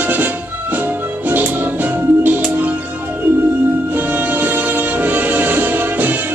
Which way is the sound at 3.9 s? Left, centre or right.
Right.